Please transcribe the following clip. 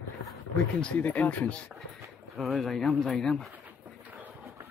We can see the entrance. जाइराम जाइराम।